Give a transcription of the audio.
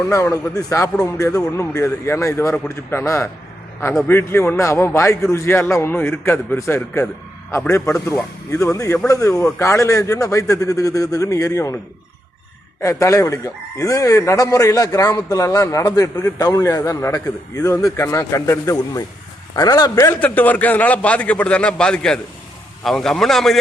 ஒன்றும் அவனுக்கு வந்து சாப்பிட முடியாது, ஒன்றும் முடியாது. ஏன்னா இது வேற குடிச்சுட்டானா அங்கே வீட்லேயும் ஒன்றும் அவன் வாய்க்கு ருசியாக எல்லாம் ஒன்றும் இருக்காது, பெருசாக இருக்காது, அப்படியே படுத்துருவான். இது வந்து எவ்வளவு காலையில் எழுந்தோன்னா வயிற்று திக்கு திக்கு திக்கு திக்குன்னு எரியும் அவனுக்கு, தலை வலிக்கும். இது நடைமுறையில் கிராமத்துலலாம் நடந்துகிட்டு இருக்கு, டவுன்லேயே தான் நடக்குது. இது வந்து கண்டறிந்த உண்மை. அதனால மேல்தட்டு வர்க்கம் அதனால பாதிக்கப்படுதான்னா பாதிக்காது. அவன் கம்முன்னு அமைதியாக.